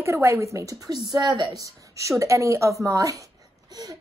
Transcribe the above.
It away with me to preserve it should any of my